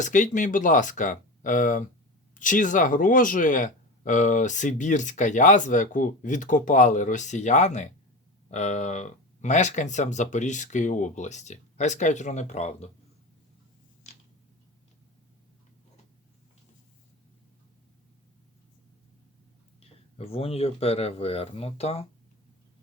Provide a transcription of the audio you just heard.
Скажіть мені, будь ласка, чи загрожує сибірська язва, яку відкопали росіяни, мешканцям Запорізької області? Хай скажуть руни правду. Вуньо перевернута.